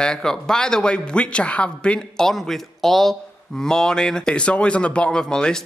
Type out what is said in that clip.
Haircut. By the way, which I have been on with all morning. It's always on the bottom of my list.